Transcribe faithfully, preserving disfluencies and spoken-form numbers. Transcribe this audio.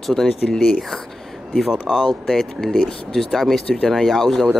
Zo, dan is die leeg. Die valt altijd leeg. Dus daarmee stuur ik dat naar jou, zodat we dat